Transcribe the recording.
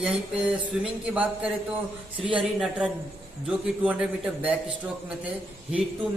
यहीं पे स्विमिंग की बात करें तो श्रीहरि नटराज जो कि 200 metre back stroke में थे, हीट 2।